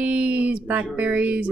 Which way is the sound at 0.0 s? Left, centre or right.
Right.